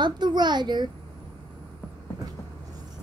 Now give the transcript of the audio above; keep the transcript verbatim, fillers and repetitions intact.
Bob the Rider.